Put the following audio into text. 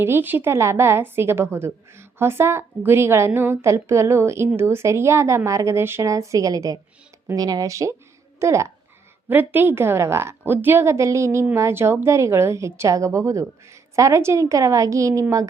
ಅನಿರೀಕ್ಷಿತ ಲಾಭ ಸಿಗಬಹುದು. ಹೊಸ ಗುರಿಗಳನ್ನು ತಲುಪಲು ಇಂದು ಸರಿಯಾದ ಮಾರ್ಗದರ್ಶನ ಸಿಗಲಿದೆ. ಮುಂದಿನ ರಾಶಿ ತುಲಾ. ವೃತ್ತಿ ಗೌರವ. ಉದ್ಯೋಗದಲ್ಲಿ ನಿಮ್ಮ ಜವಾಬ್ದಾರಿಗಳು ಹೆಚ್ಚಾಗಬಹುದು. ಸಾರ್ವಜನಿಕವಾಗಿ ನಿಮ್ಮ.